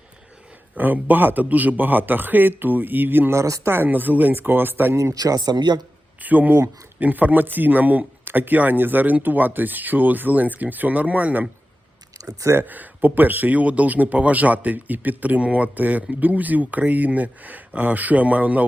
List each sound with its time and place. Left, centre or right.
0.8 s a man's voice: right
3.8 s speech: right
6.2 s a man's voice: right
12.6 s a man's voice: right